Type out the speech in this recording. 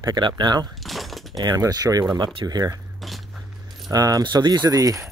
Pick it up now, and I'm going to show you what I'm up to here. So these are the